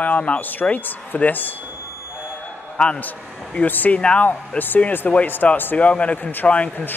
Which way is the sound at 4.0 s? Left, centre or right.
Left.